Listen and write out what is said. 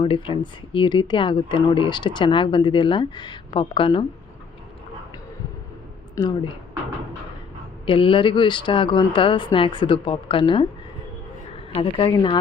ನೋಡಿ ಫ್ರೆಂಡ್ಸ್, ಈ ರೀತಿ ಆಗುತ್ತೆ ನೋಡಿ. ಎಷ್ಟು ಚೆನ್ನಾಗಿ ಬಂದಿದೆಯಲ್ಲ ಪಾಪ್ಕಾರ್ನು ನೋಡಿ. ಎಲ್ಲರಿಗೂ ಇಷ್ಟ ಆಗುವಂಥ ಸ್ನ್ಯಾಕ್ಸ್ ಇದು ಪಾಪ್ಕಾರ್ನ್. ಅದಕ್ಕಾಗಿ.